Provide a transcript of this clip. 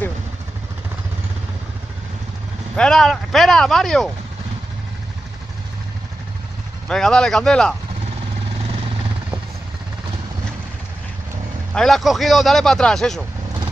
Espera, espera, Mario. Venga, dale, Candela. Ahí la has cogido, dale para atrás, eso.